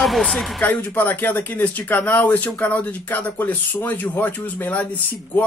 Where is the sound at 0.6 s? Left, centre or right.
Centre.